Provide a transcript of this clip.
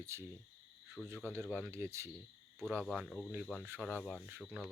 দিয়েছি, সূর্যকান্তের বান দিয়েছি, পোড়া বান, অগ্নিবান, সরা বান, শুকনো।